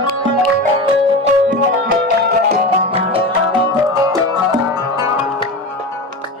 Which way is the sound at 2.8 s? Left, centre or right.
Right.